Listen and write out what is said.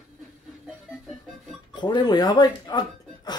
これもやばい。あ。